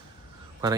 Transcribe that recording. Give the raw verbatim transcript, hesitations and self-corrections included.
Parang.